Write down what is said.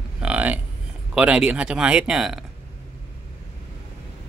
Đấy. Con này điện 220 hết nhá.